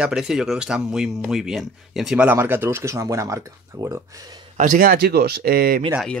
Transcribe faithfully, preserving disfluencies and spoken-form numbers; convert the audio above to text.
Precio yo creo que está muy muy bien. Y encima la marca Trust, que es una buena marca, ¿de acuerdo? Así que nada, chicos, eh, mira, y el